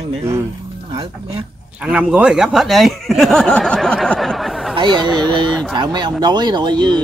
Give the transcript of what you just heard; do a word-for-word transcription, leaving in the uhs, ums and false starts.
Ừ. Ở mé. Ăn năm gói thì gấp hết đi. Thấy sợ mấy ông đói thôi chứ.